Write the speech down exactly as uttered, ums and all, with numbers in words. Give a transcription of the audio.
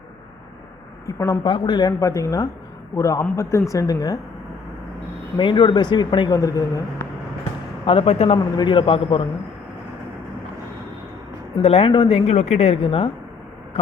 இப்போ நம்ம பார்க்கக்கூடிய லேண்ட் பார்த்தீங்கன்னா ஒரு ஐம்பத்தஞ்சு சென்ட்டுங்க. மெயின் ரோடு பேஸே விற்பனைக்கு வந்திருக்குதுங்க. அதை பற்றி தான் நம்ம இந்த வீடியோவில் பார்க்க போகிறோங்க. இந்த லேண்டு வந்து எங்கே லொக்கேட் ஆயிருக்குன்னா.